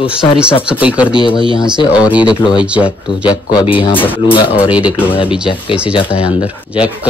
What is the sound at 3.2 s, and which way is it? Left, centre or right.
Speech, centre.